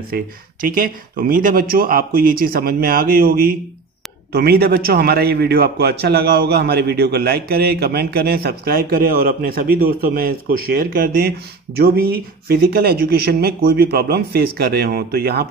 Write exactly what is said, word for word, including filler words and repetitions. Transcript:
से। ठीक है, तो उम्मीद है बच्चों आपको ये चीज़ समझ में आ गई होगी। तो उम्मीद है बच्चों हमारा ये वीडियो आपको अच्छा लगा होगा। हमारे वीडियो को लाइक करें, कमेंट करें, सब्सक्राइब करें और अपने सभी दोस्तों में इसको शेयर कर दें जो भी फिजिकल एजुकेशन में कोई भी प्रॉब्लम फेस कर रहे हों। तो यहाँ।